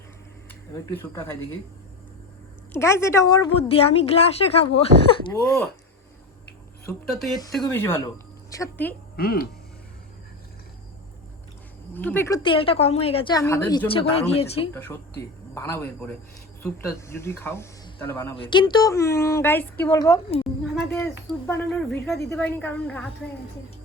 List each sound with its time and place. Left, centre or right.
1.1 s speech: centre
2.7 s speech: centre
5.3 s a woman's voice: centre
7.1 s a woman's voice: centre
9.1 s speech: left
11.9 s speech: centre
20.7 s a sound: centre
21.9 s a woman's voice: centre